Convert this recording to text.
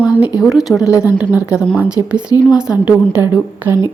వాళ్ళని ఎవరూ చూడలేదంటున్నారు కదమ్మా అని చెప్పి శ్రీనివాస్ అంటూ ఉంటాడు. కానీ